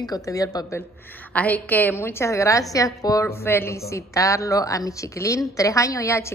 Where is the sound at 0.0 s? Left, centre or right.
Centre.